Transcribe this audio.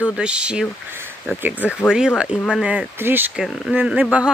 До дощів, так як захворіла, і в мене трішки, не багато.